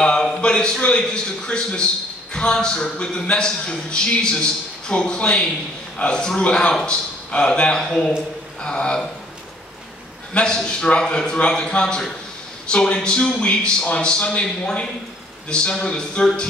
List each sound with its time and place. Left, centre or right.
0.0 s a man's voice: centre
10.3 s a man's voice: centre